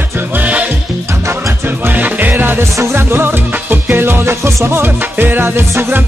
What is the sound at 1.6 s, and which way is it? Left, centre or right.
Music, right.